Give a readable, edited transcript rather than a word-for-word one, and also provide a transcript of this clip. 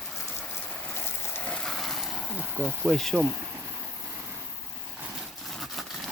มะละกอกล้วยส้ม